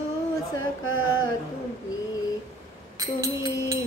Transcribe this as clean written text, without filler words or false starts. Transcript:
सखा तुम्ही तुम्ही.